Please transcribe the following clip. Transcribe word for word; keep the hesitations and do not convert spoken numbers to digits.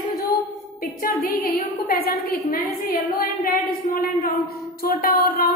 जो पिक्चर दी गई है उनको पहचान के लिखना है। जैसे yellow and red, small and round, छोटा और राउंड।